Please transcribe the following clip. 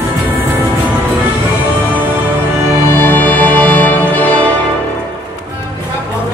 (no speech)